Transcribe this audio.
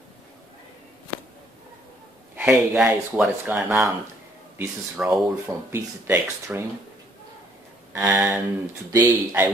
Hey guys, what is going on? This is Raul from PCTech Stream, and today I